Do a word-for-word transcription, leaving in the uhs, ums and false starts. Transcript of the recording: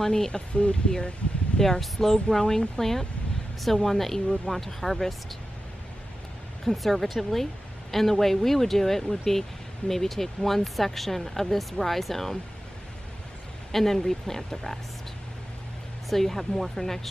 Plenty of food here. They are slow growing plant, so one that you would want to harvest conservatively. And the way we would do it would be maybe take one section of this rhizome and then replant the rest. So you have more for next